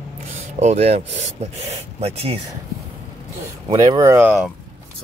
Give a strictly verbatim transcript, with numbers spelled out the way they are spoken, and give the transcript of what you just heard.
Oh damn, my, my teeth. Whenever um.